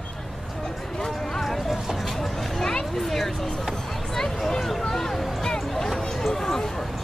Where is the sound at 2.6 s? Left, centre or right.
Centre.